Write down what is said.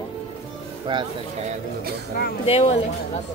Puede hacer caer alguna cosa. Démosle.